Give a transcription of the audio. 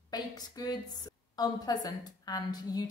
Baked goods, unpleasant, and you